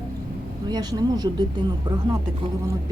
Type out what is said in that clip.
Ну я ж не можу дитину прогнати, коли воно.